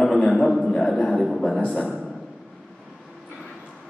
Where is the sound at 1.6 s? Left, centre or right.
Left.